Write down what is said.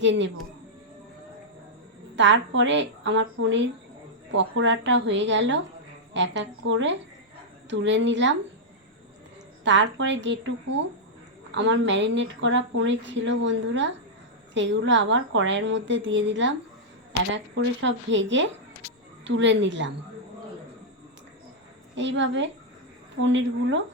নেব। তারপরে আমার পনির পকোড়াটা হয়ে গেল, এক এক করে তুলে নিলাম। তারপরে যেটুকু আমার ম্যারিনেট করা পনির ছিল বন্ধুরা, সেগুলো আবার কড়াইয়ের মধ্যে দিয়ে দিলাম। এক এক করে সব ভেজে তুলে নিলাম। এইভাবে পনিরগুলো।